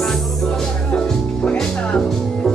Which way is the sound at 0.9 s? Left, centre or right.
Centre.